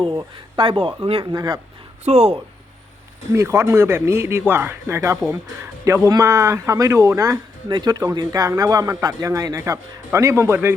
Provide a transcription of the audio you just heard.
ใต้เบาะตรงเนี้ยนะครับ สู้ มีคอร์สมือแบบนี้ดีกว่านะครับผมเดี๋ยวผมมาทำให้ดูนะ ในชุดของเสียงกลางนะว่ามันตัดยังไงนะครับ ตอนนี้ผมเปิดเพลง